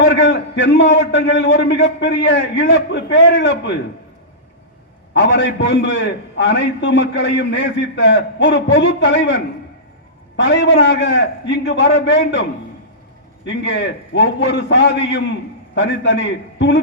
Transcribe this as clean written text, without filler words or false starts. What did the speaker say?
அவர்கள் தென் மாவட்டங்களில் ஒரு மிகப்பெரிய இழப்பு, பேரிழப்பு. அவரை போன்று அனைத்து மக்களையும் நேசித்த ஒரு பொது தலைவனாக இங்கு வர வேண்டும். இங்கே ஒவ்வொரு சாதியும் தனித்தனி.